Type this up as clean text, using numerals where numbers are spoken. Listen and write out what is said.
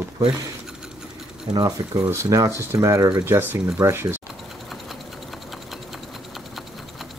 Push, and off it goes. So now it's just a matter of adjusting the brushes.